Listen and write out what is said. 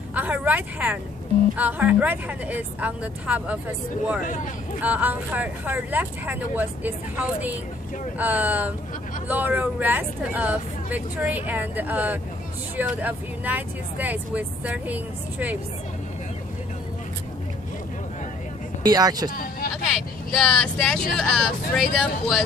On her right hand is on the top of a sword. On her left hand is holding a laurel wreath of victory and a shield of United States with 13 stripes. Action. Okay, the Statue of Freedom was